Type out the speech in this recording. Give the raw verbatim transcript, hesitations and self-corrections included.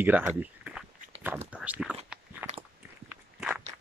Gradi. Fantastico.